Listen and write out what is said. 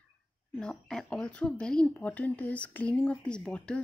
Now, and also very important is cleaning of these bottles.